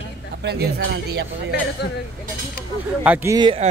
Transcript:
Aprendí en Sarandilla, por Dios. Aquí.